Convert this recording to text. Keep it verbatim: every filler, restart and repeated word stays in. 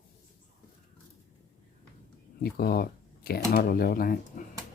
นี่ก็แกะน็อตออกแล้วนะฮะ